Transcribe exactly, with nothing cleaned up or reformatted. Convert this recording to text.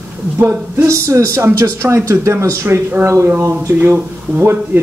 But this is, I'm just trying to demonstrate earlier on to you what it